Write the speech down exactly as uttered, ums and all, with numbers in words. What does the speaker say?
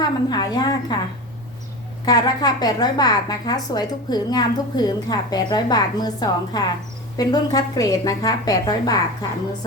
มันหายากค่ะ ค่ะราคา แปดร้อย บาทนะคะ สวยทุกผืนงามทุกผืนค่ะ แปดร้อย บาทมือสองค่ะ เป็นรุ่นคัดเกรดนะคะ แปดร้อย บาทค่ะมือ